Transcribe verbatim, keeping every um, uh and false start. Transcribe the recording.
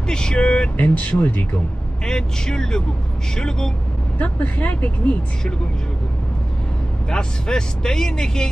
Bitte schön. Entschuldigung. Entschuldigung. Entschuldigung. Dat begrijp ik niet. Entschuldigung, Entschuldigung. Das verstehe ich.